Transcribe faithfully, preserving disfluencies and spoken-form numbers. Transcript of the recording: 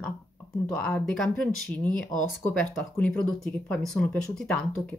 Appunto a dei campioncini ho scoperto alcuni prodotti che poi mi sono piaciuti tanto, che